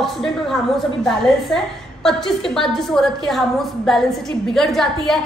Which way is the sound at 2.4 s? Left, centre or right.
Centre.